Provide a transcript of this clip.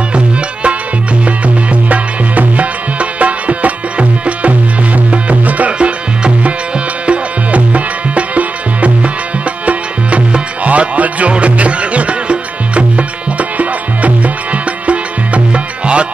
हाथ जोड़।